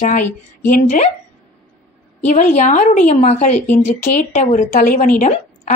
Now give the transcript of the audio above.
என்று இவள் யாருடைய மகள் என்று கேட்ட ஒரு தலைவனிடம்.